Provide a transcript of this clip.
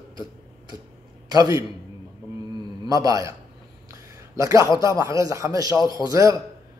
תביא, מה הבעיה? לקח אותם אחרי איזה 5 שעות חוזר.